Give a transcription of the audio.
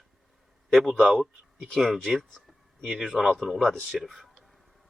Ebu Davud 2. cilt 716 nolu hadis-i şerif.